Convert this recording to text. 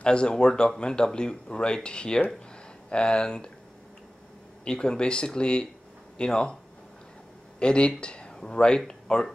As a Word document, Write here, and you can basically, you know, edit, write, or